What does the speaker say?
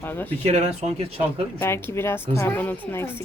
Alır. Bir kere ben son kez çalkalayayım. Belki biraz Hızlı. karbonatını eksik.